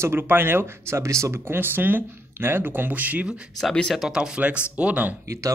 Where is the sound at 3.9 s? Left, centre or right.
Centre.